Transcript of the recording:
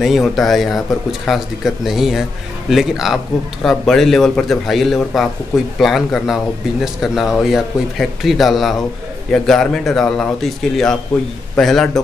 नहीं होता है, यहाँ पर कुछ खास दिक्कत नहीं है। लेकिन आपको थोड़ा बड़े लेवल पर, जब हायर लेवल पर आपको कोई प्लान करना हो, बिजनेस करना हो या कोई फैक्ट्री डालना हो या गारमेंट डालना हो, तो इसके लिए आपको पहला।